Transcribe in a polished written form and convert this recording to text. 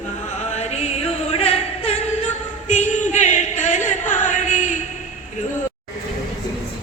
മാരിയോടത്തന്നു തിങ്കൾ കലപാടി.